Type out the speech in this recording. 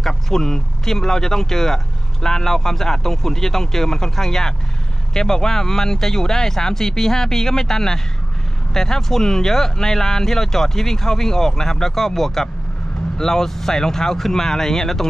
กับฝุ่นที่เราจะต้องเจอลานเราความสะอาดตรงฝุ่นที่จะต้องเจอมันค่อนข้างยาก แกบอกว่ามันจะอยู่ได้ 3-4 ปี 5 ปีก็ไม่ตันนะ แต่ถ้าฝุ่นเยอะในลานที่เราจอดที่วิ่งเข้าวิ่งออกนะครับ แล้วก็บวกกับ เราใส่รองเท้าขึ้นมาอะไรเงี้ยแล้วตรง